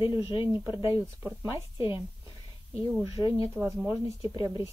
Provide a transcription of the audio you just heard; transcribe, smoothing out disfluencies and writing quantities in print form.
Уже не продают в Спортмастере и уже нет возможности приобрести.